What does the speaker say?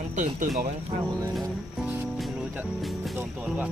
มันตื่นออกไปข้างๆหมดเลยนะ ไม่รู้จะโดนตัวหรือเปล่า